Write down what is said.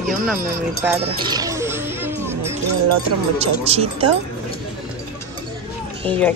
Desayúname, mi padre. Aquí el otro muchachito. Y yo.